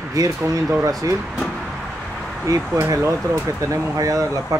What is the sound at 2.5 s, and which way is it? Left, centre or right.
Speech, right.